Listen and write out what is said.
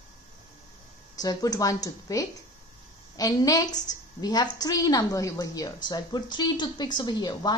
So I'll put one toothpick. And next we have 3 number over here. So I'll put 3 toothpicks over here. 1,